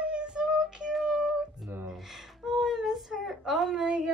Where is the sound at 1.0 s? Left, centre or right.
Centre.